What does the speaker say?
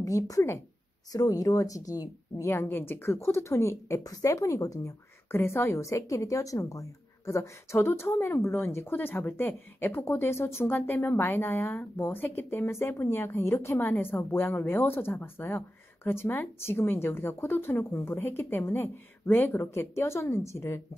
미 플랫으로 이루어지기 위한 게 이제 그 코드톤이 F7이거든요. 그래서 요 새끼를 떼어주는 거예요. 그래서 저도 처음에는 물론 이제 코드 잡을 때 F 코드에서 중간 떼면 마이너야, 뭐 새끼 떼면 seven이야, 그냥 이렇게만 해서 모양을 외워서 잡았어요. 그렇지만 지금은 이제 우리가 코드톤을 공부를 했기 때문에 왜 그렇게 떼어줬는지를.